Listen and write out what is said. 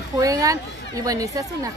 Juegan y bueno, y se hace una